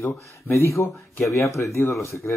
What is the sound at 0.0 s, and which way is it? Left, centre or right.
Speech, left.